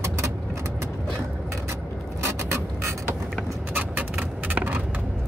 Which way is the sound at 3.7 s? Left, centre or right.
Right.